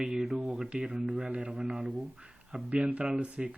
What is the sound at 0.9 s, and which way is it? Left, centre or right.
Speech, right.